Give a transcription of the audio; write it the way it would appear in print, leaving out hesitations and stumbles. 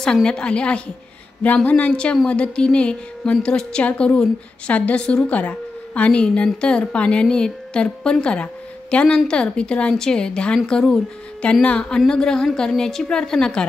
सांगण्यात आले आहे. ब्राह्मणांच्या मदतीने मंत्रोच्चार करून श्राद्ध सुरू करा आणि नंतर पाण्याने तर्पण करा. त्यानंतर पितरांचे ध्यान करून त्यांना अन्नग्रहण करण्याची प्रार्थना करा.